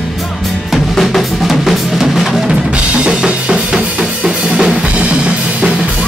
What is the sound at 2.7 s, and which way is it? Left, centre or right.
Drum kit, right.